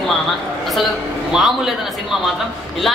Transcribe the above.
అసలు మామూలు ఏదైనా సినిమా మాత్రం ఇలా.